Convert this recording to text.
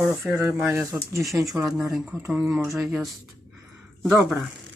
Firma jest od 10 lat na rynku, to mimo że jest dobra.